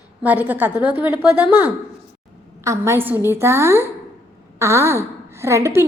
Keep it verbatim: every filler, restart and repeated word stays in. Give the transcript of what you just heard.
మరిక కథలోకి వెళ్ళిపోదామా? అమ్మాయి సునీత, ఆ రండి.